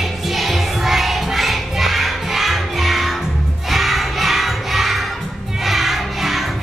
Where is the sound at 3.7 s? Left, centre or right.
Centre.